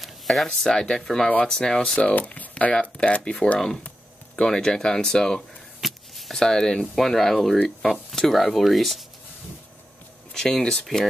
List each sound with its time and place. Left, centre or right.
0.0 s a sound: centre
0.7 s speech: centre
2.0 s speech: left
2.7 s speech: left
3.5 s speech: centre
5.8 s a sound: centre
6.3 s speech: centre
10.3 s speech: centre